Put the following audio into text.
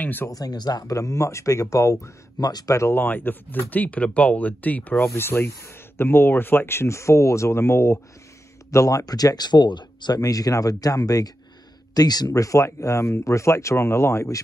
Same sort of thing as that, but a much bigger bowl, much better light. The deeper the bowl, the deeper, obviously, the more reflection forwards, or the more the light projects forward. So it means you can have a damn big, decent reflector on the light, which